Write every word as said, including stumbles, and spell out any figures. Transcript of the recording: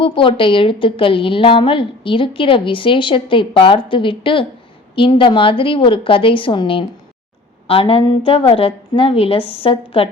போட்ட எழுத்துக்கள் இல்லாமல் இருக்கிற விசேஷத்தை பார்த்துவிட்டு இந்த மாதிரி ஒரு கதை சொன்னேன். அனந்தவரத்ன விலசத்.